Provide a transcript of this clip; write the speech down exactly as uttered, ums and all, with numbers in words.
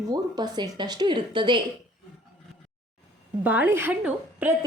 ಮೂರು ಪರ್ಸೆಂಟ್ನಷ್ಟು ಇರುತ್ತದೆ. ಬಾಳೆಹಣ್ಣು ಪ್ರತಿ.